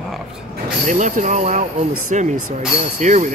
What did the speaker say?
They left it all out on the semi, so I guess here we.